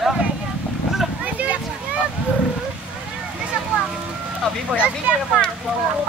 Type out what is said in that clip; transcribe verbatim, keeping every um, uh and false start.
Ah, Biboy, ah, Biboy.